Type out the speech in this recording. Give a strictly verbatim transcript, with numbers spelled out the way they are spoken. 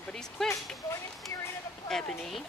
But he's quick. Ebony.